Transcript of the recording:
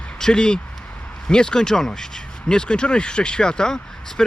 Czyli nieskończoność. Nieskończoność wszechświata.